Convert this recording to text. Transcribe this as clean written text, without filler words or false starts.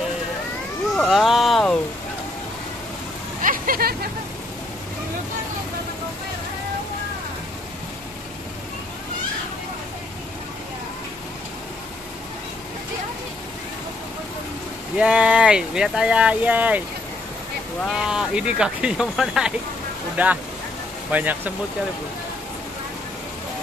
Wow. Yeay, lihat ayah, yeay. Wah, ini kakinya mau naik. Udah banyak semut kali, Bu.